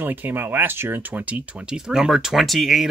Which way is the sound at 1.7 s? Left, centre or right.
Centre.